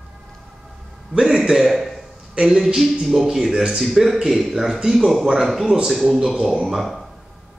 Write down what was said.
Vedete, è legittimo chiedersi perché l'articolo 41 secondo comma